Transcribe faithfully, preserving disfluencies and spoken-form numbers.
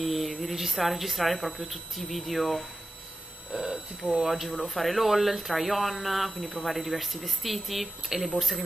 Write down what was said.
Di registrare, registrare proprio tutti i video, eh, tipo oggi volevo fare l'haul, il try on, quindi provare diversi vestiti e le borse che